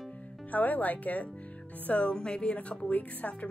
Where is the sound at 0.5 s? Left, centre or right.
Left.